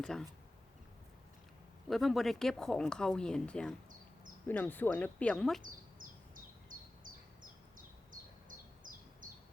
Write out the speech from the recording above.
จ้ะ เอ้ย เพิ่นบ่ได้เก็บของเข้าเฮือนจ้ะ อยู่นำสวนน่ะเปียกหมด